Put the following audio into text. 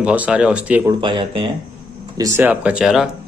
बहुत सारे औषधीय गुण पाए जाते हैं, जिससे आपका चेहरा।